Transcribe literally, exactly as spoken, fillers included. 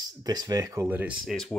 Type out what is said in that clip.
This vehicle that it's it's